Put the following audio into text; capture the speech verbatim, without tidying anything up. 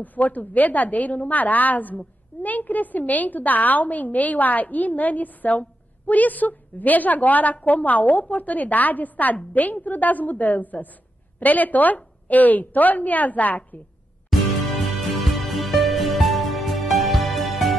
Conforto verdadeiro no marasmo, nem crescimento da alma em meio à inanição. Por isso, veja agora como a oportunidade está dentro das mudanças. Preletor Heitor Miyazaki.